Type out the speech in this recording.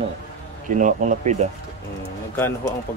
Kinuha kong lapida. Magkano ho ang pag